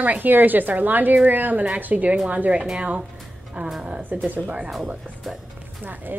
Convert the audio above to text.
Right here is just our laundry room, and I'm actually doing laundry right now, so disregard how it looks, but that